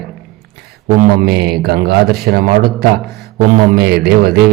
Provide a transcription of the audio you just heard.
ಒಮ್ಮೊಮ್ಮೆ ಗಂಗಾ ದರ್ಶನ ಮಾಡುತ್ತಾ, ಒಮ್ಮೊಮ್ಮೆ ದೇವದೇವಿ.